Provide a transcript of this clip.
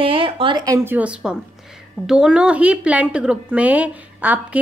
और एंजियोस्पर्म दोनों ही plant group में आपके।